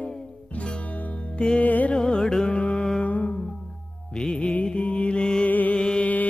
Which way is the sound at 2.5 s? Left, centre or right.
Left.